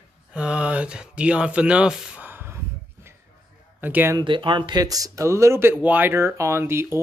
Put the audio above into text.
Dion Phaneuf. Again, the armpits a little bit wider on the